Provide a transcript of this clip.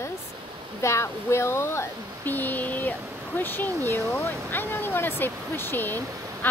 That will be pushing you, I don't even want to say pushing,